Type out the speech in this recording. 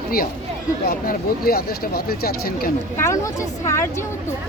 ক্রিয়া তো আপনার বদলি আদেশটা বাতিল চাচ্ছেন কেন? কারণ হচ্ছে স্যার যেহেতু